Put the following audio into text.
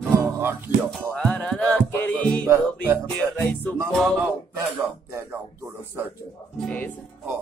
Aqui, ó. Paraná querido, mi tierra y su Não, não, não. Pega a altura certinho. Essa. Ó.